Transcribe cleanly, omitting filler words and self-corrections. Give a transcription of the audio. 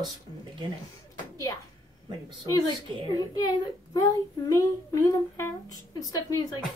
From the beginning. Yeah. Like, he was so He's like, scared. Yeah, he's like, really? Me? Me in a match? And Stephanie's like,